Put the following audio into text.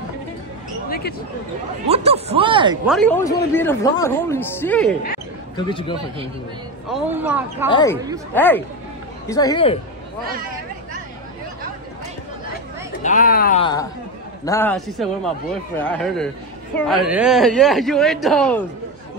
Look at you. What the fuck? Why do you always want to be in a vlog? Holy shit. Come get your girlfriend. Come here. Oh my god. Hey, hey, he's right here. Nah, she said, where's my boyfriend? I heard her. Yeah, you in those.